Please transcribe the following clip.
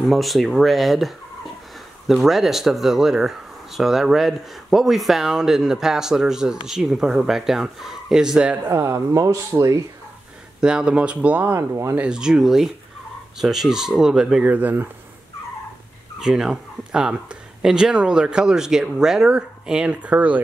Mostly red, the reddest of the litter. So that red, what we found in the past litters, you can put her back down, is that mostly, now the most blonde one is Julie. So she's a little bit bigger than Juno. In general, their colors get redder and curlier.